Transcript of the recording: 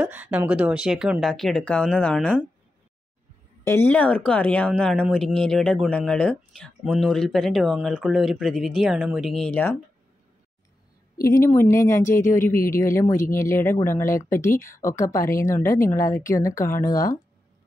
നമുക്ക് ദോശയൊക്കെ ഉണ്ടാക്കിയെടുക്കാവുന്നതാണ്. എല്ലാവർക്കും അറിയാവുന്നതാണ് മുരിങ്ങയിലയുടെ ഗുണങ്ങൾ. 300-ൽ പരം രോഗങ്ങൾക്കുള്ള ഒരു പ്രതിവിധിയാണ് മുരിങ്ങയില. ഇതിനു മുന്നേ ഞാൻ ചെയ്ത ഒരു വീഡിയോയിൽ മുരിങ്ങയിലയുടെ ഗുണങ്ങളെപ്പറ്റി ഒക്കെ പറയുന്നുണ്ട്. നിങ്ങളതൊക്കെ ഒന്ന് കാണുക.